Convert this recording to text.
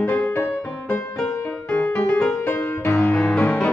(no speech)